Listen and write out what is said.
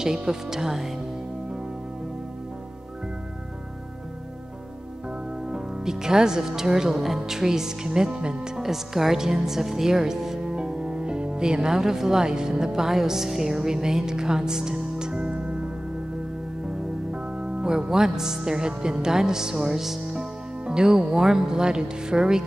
Shape of time. Because of turtle and tree's commitment as guardians of the earth, the amount of life in the biosphere remained constant. Where once there had been dinosaurs, new warm-blooded furry